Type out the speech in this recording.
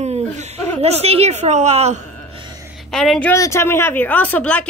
Let's stay here for a while and enjoy the time we have here. Also, Black.